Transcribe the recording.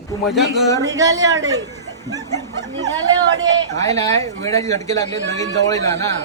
तू मजा कर. निघाले अडे, निघाले अडे. काय नाही, वेळाचे झटके लागले, नवीन जवळ येणार ना.